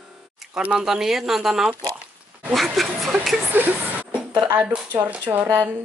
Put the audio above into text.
Kon nonton ini nonton apa? What the fuck is this? Teraduk cor-coran.